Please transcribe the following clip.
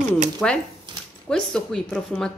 Comunque, questo qui